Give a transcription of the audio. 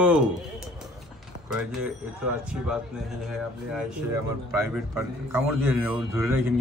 কয় যে এ তো আচ্ছি বাত নেই হ্যাঁ, আপনি আইসে আমার প্রাইভেট পার্ট কামড় দিয়ে ধরে রেখে।